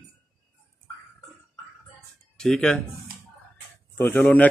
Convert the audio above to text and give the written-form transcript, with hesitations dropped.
ठीक है, तो चलो नेक्स्ट।